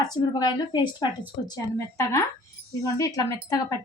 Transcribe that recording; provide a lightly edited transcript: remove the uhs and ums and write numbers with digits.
పచ్చిమిరపకాయలు పేస్ట్ పట్టించుకొచ్చాను మెత్తగా. ఇదిగోండి ఇట్లా మెత్తగా.